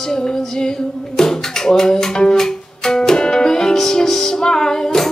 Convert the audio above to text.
Soothes you, what makes you smile.